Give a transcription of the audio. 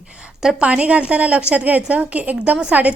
तर पाणी घालताना लक्षात घ्यायचं की एकदम साडे